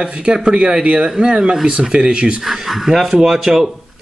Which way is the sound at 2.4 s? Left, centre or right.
Centre.